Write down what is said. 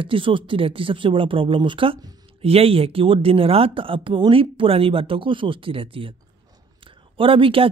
सोचती रहती। सबसे बड़ा प्रॉब्लम उसका यही है कि वो दिन रात उन्हीं पुरानी बातों को सोचती रहती है। और अभी क्या।